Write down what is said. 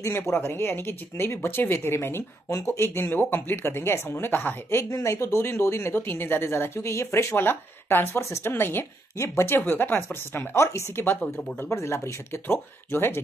दिन में पूरा करेंगे, यानी कि जितने भी बचे हुए थे रिमेनिंग उनको एक दिन में वो कंप्लीट कर देंगे, ऐसा उन्होंने कहा है। एक दिन नहीं तो 2 दिन, 2 दिन नहीं तो 3 दिन ज्यादा से ज्यादा, क्योंकि ये फ्रेश वाला ट्रांसफर सिस्टम नहीं है, ये बचे हुए का ट्रांसफर सिस्टम है। और इसी के बाद पवित्र पोर्टल पर जिला परिषद के थ्रू जो है।